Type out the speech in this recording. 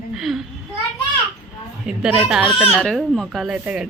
ఇద్దరైతే ఆడుతున్నారు, ముఖాలు అయితే.